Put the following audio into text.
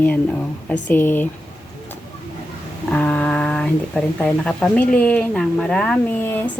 Yan oh, kasi hindi pa rin tayo nakapamili ng marami.